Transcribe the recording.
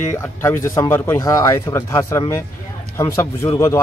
28 दिसंबर को यहाँ आए थे वृद्धाश्रम में। हम सब बुजुर्गों द्वारा।